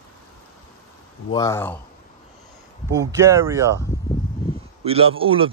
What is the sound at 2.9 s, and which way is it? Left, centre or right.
Speech, centre.